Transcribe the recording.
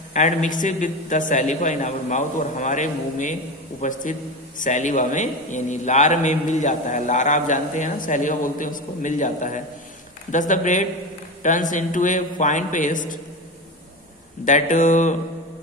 And mixes with the saliva in our mouth, और हमारे मुंह में उपस्थित सैलिवा में यानी लार में मिल जाता है। लार आप जानते हैं ना, सैलिवा बोलते हैं उसको, मिल जाता है। Thus the bread turns into a fine paste that।